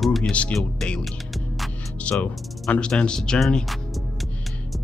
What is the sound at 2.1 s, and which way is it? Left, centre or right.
Speech, left.